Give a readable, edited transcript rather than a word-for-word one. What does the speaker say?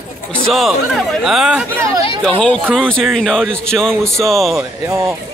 What's up? Huh? The whole crew's here, you know, just chilling. What's up, y'all?